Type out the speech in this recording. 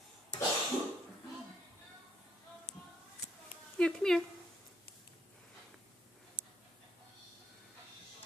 Here, come here.